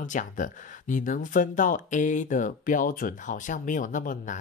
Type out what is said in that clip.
讲的，你能分到 A 的标准好像没有那么难。